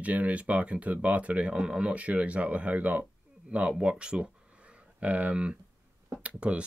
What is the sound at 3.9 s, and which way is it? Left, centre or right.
Speech, centre.